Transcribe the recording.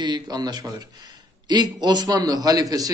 İlk anlaşmadır. İlk Osmanlı halifesi.